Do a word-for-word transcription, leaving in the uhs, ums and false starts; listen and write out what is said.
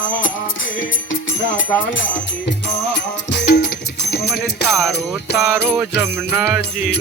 લાગે, રાધા લાગે લાગે. મને તારો તારો જમનાજી.